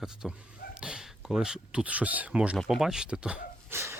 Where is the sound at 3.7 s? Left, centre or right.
Right.